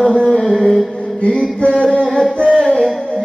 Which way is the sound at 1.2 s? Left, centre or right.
Left.